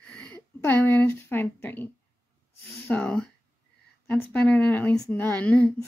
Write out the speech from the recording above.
But I managed to find 3. So that's better than at least none.